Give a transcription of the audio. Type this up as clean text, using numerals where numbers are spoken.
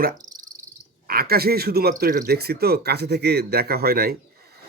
আমরা আকাশেই শুধুমাত্র এটা দেখছি, তো কাছে থেকে দেখা হয় নাই।